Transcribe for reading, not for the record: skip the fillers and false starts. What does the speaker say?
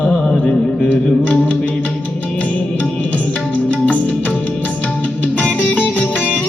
താരകരൂപിണി.